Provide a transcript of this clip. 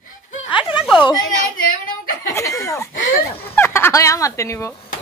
আরেকটা লাগবো। ওই আমারতে নিব।